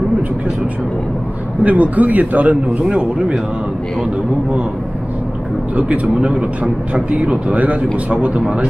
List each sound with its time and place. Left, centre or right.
1.6 s speech: right
5.8 s speech: right